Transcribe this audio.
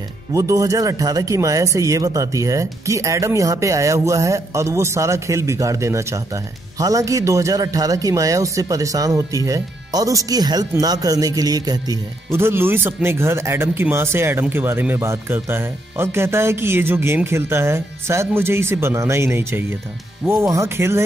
वो 2018 की माया से ये बताती है कि एडम यहाँ पे आया हुआ है और वो सारा खेल बिगाड़ देना चाहता है। हालांकि 2018 की माया उससे परेशान होती है और उसकी हेल्प ना करने के लिए कहती है। उधर लुइस अपने घर एडम की माँ से एडम के बारे में बात करता है और कहता है कि ये जो गेम खेलता है शायद मुझे इसे बनाना ही नहीं चाहिए था। वो वहाँ खेल रहे।